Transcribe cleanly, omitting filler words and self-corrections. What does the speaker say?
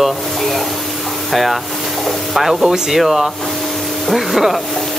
係啊，擺好 pose 咯喎。